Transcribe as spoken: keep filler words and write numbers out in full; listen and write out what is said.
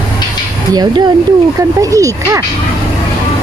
เดี๋ยวเดินดูกันไปอีกค่ะ